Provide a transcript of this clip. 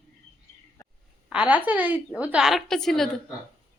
আর আছে না? ও তো আরেকটা ছিল তো।